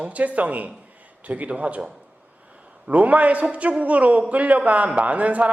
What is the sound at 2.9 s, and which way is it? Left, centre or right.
A man's voice, right.